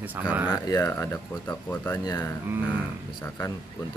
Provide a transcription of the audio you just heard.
Sama. Karena ya ada kuota-kuotanya. Nah, misalkan untuk